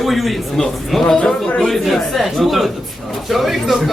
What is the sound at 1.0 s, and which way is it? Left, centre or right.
Speech, centre.